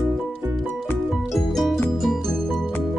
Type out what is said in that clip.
(no speech)